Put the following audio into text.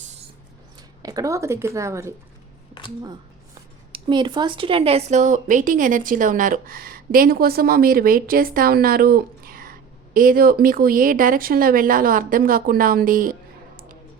ఎక్కడో ఒక దగ్గర రావాలి. మీరు ఫస్ట్ 10 డేస్లో వెయిటింగ్ ఎనర్జీలో ఉన్నారు. దేనికోసమో మీరు వెయిట్ చేస్తూ ఉన్నారు. ఏదో మీకు ఏ డైరెక్షన్లో వెళ్ళాలో అర్థం కాకుండా ఉంది.